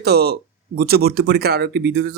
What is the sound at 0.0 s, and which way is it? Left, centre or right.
Speech, right.